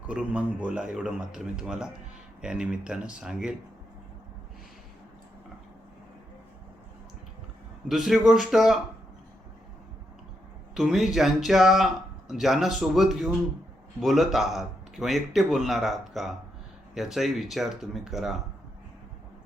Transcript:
करून मग बोला, एवढं मात्र मी तुम्हाला या निमित्तानं सांगेल. दुसरी गोष्ट, तुम्ही ज्यांना सोबत घेऊन बोलत आहात किंवा एकटे बोलणार आहात का, याचाही विचार तुम्ही करा.